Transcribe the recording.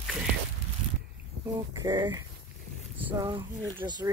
Okay. So we just.